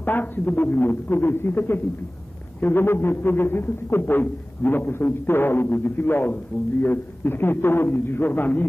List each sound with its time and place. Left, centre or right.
0.0 s a man's voice: left